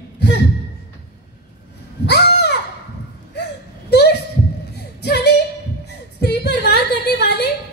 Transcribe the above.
दुष्ट, छली, स्त्री पर वार करने वाले।